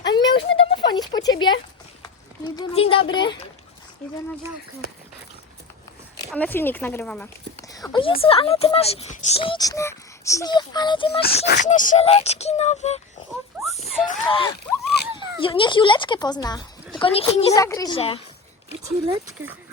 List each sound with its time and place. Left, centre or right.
0.0 s a sound: centre
2.0 s speech: centre
6.1 s speech: centre
11.2 s speech: left
14.1 s speech: centre
18.9 s speech: centre